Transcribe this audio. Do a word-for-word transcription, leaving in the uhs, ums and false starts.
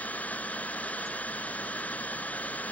(no speech)